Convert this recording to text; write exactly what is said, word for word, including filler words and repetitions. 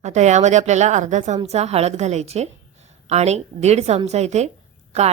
आता यामध्ये आपल्याला अर्धा चमचा हळद घालायची आणि दीड चमचा इथे काळा.